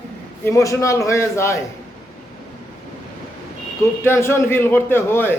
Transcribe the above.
Emotional হয়ে যায়, খুব টেনশন ফিল করতে হয়।